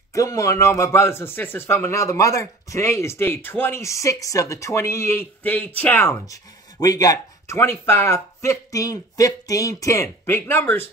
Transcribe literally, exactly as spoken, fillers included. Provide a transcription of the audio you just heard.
Good morning, all my brothers and sisters from another mother. Today is day twenty-six of the twenty-eight day challenge. We got twenty-five, fifteen, fifteen, ten. Big numbers.